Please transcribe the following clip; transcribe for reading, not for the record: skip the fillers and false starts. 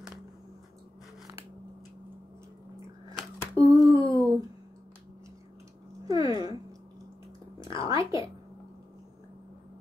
Ooh. I like it.